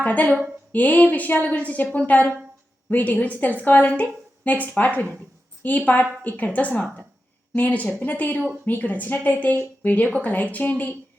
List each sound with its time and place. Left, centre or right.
0.0 s speech: left